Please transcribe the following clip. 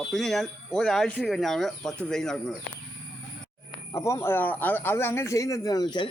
പിന്നെ ഞാൻ ഒരാഴ്ച കഴിഞ്ഞാണ് 10 തൈ നടുന്നത്. അപ്പം അത് അങ്ങനെ ചെയ്യുന്നത് എന്താണെന്ന് വെച്ചാൽ.